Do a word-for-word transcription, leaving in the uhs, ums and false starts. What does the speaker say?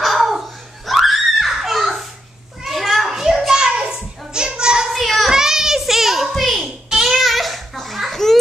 Oh! You guys, it was crazy. Sophie. And.